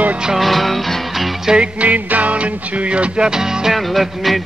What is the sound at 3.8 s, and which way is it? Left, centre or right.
Music, centre.